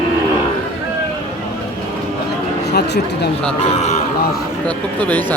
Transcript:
67 দাম। 67। লাস্ট। তা খুব তো বেশি।